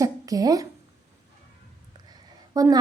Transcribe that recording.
ಚಕ್ಕೆ, ಒಂದು.